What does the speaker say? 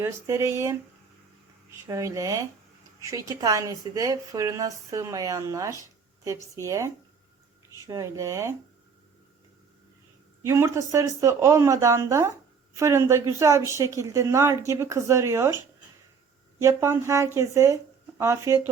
Göstereyim. Şöyle. Şu iki tanesi de fırına sığmayanlar tepsiye. Şöyle. Yumurta sarısı olmadan da fırında güzel bir şekilde nar gibi kızarıyor. Yapan herkese afiyet.